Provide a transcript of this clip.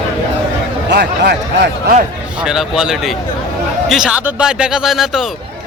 সেরা কোয়ালিটি। কি সাদত ভাই, দেখা যায় না তো?